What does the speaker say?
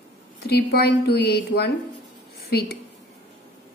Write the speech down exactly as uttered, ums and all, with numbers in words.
three point two eight one feet.